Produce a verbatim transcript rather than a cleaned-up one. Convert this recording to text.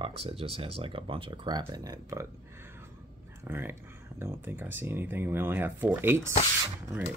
Box that just has like a bunch of crap in it, but all right. I don't think I see anything. We only have four eights. All right.